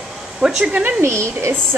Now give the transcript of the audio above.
What you're going to need is